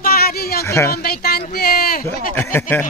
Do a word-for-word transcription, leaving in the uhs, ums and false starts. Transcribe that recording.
Adi yang kilom bai tante.